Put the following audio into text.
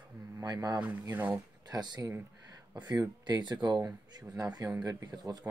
My mom, testing a few days ago. She was not feeling good because what's going